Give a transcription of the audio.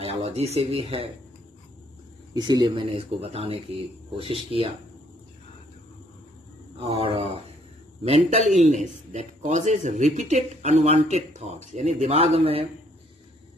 Biology से भी है, इसीलिए मैंने इसको बताने की कोशिश किया। और mental illness that causes repeated unwanted thoughts, यानी दिमाग में।